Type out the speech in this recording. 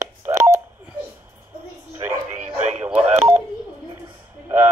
3dB or whatever.